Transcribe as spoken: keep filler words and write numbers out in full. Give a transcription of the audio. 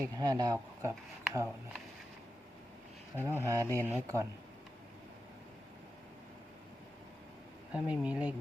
ขห้าดาวก็กลับเข้านะ เราต้องหาเด่นไว้ก่อน ถ้าไม่มีเลข